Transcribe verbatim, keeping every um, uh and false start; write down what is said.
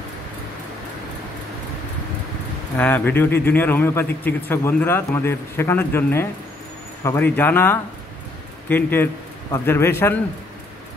হ্যাঁ, ভিডিওটি junior homeopathic চিকিৎসক বন্ধুরা তোমাদের শেখানোর জন্যে, সবারই জানা কেন্টের অবজারভেশন।